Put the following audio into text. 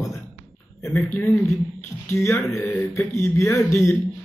Emeklinin gittiği yer pek iyi bir yer değil.